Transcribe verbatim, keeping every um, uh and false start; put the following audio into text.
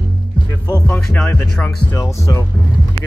So we have full functionality of the trunk still, so you can